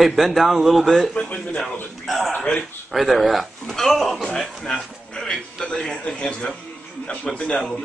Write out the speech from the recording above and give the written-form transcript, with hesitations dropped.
Hey, bend down a little bit. Bend down a little bit. Ready? Right there, yeah. Oh! All right, now, let your hands go. Now, bend down a little bit.